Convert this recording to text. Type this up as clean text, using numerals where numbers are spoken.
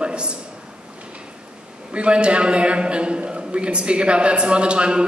Place. We went down there, and we can speak about that some other time.